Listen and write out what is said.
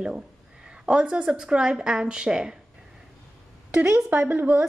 Also subscribe and share. Today's Bible verse